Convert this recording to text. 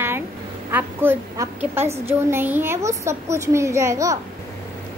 And आपको आपके पास जो नहीं है वो सब कुछ मिल जाएगा।